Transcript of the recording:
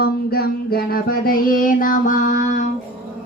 Gum ഗണപതയേ നമഃ.